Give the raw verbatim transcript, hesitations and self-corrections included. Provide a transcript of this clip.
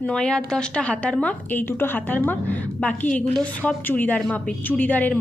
নয় আর দশটা হাতার মাপ, এই দুটো হাতার মাপ, বাকি এগুলো সব চুড়িদার মাপের, চুড়িদারের।